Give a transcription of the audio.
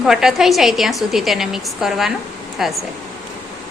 ઘટ્ટ થઈ જાય ત્યાં સુધી તેને મિક્સ કરવાનું થશે.